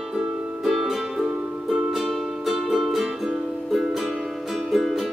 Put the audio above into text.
(no speech)